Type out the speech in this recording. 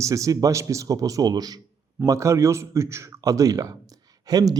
Kilisesi Başpiskoposu olur. Makarios III adıyla. Hem